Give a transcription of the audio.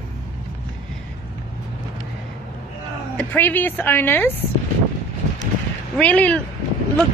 The previous owners really looked